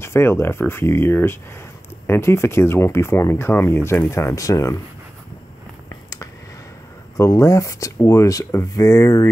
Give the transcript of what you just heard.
Failed after a few years. Antifa kids won't be forming communes anytime soon. The left was very